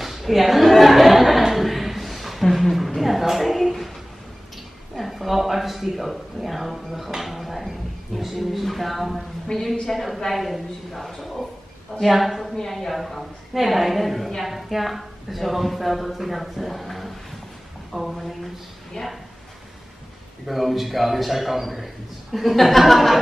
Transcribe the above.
Ja. Ja, dat denk ik. Ja, vooral artistiek ook. Ja, hopen we gewoon allebei, denk ik. Dus muzikaal. Maar jullie zijn ook beide muzikaal, toch? Of was dat meer aan jouw kant? Nee, beide. Ja. Ja, dus we hopen wel dat hij dat overneemt. Ja. Ik ben wel muzikaal en zij kan ook echt iets.